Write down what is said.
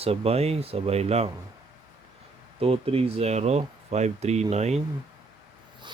Sabay, sabay lang. 230 539.